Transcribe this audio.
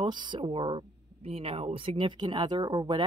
or, you know, significant other or whatever.